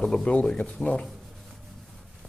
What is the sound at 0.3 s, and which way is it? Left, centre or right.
Speech, left.